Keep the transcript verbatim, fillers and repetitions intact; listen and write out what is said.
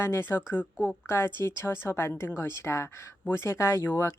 안에서 그 꽃가지 쳐서 만든 것이라. 모세가 여호와.